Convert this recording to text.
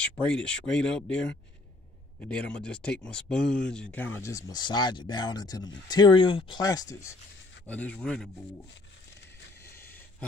Sprayed it straight up there. And then I'm going to just take my sponge and kind of just massage it down into the material plastics of this running board.